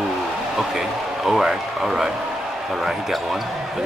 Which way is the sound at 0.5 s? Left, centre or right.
Centre.